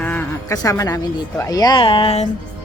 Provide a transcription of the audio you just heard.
Kasama namin dito. Ayan.